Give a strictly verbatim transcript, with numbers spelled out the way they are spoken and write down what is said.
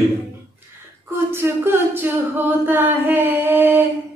कुछ कुछ होता है।